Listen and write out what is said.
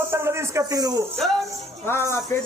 తీసుకొచ్చి నువ్వు.